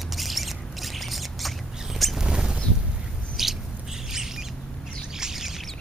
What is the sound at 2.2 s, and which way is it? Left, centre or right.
Rodents, right.